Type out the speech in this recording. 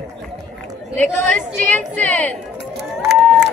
Nicholas Jansen.